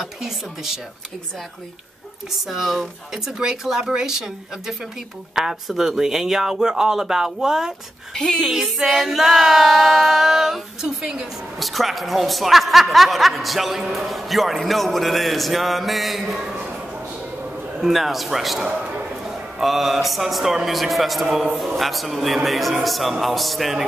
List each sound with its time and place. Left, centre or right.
2.4 s speech: centre
8.1 s speech: centre
8.5 s speech: centre
11.6 s speech: centre
17.7 s speech: centre
18.7 s a sound: centre
19.6 s speech: centre